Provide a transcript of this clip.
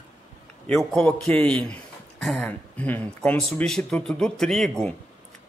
Eu coloquei como substituto do trigo.